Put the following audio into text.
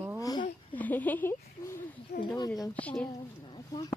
Nó đi đâu xia.